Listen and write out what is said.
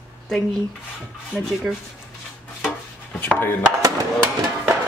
Thingy, majigger. But you pay enough.